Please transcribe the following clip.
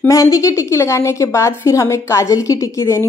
मेहंदी की टिक्की लगाने के बाद फिर हमें काजल की टिक्की देनी।